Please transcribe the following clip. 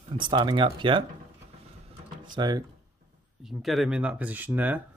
and standing up yet. So you can get him in that position there.